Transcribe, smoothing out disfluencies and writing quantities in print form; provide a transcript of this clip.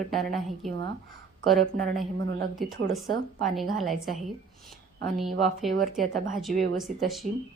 चिकटणार नाही किंवा करपणार नाही, म्हणून अगदी थोडंसं पाणी घालायचं आहे. आणि वाफेवरती आता भाजी व्यवस्थित अशी.